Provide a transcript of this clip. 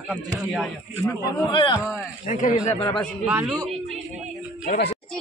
Balu.